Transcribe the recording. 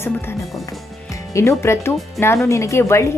ಅಸಮಾಧಾನಗೊಂಡ್ರು. ಇನ್ನು ಪ್ರತು, ನಾನು ನಿನಗೆ ಒಳ್ಳೆಯ